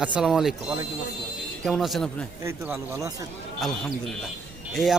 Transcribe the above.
আসসালামু আলাইকুম। ওয়ালাইকুম আসসালাম। কেমন আছেন আপনি? এই তো ভালো, ভালো আছেন? আলহামদুলিল্লাহ। এই।